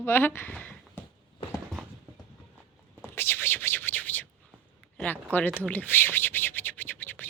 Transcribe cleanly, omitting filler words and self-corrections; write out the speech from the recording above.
রাগ করে ধরলে।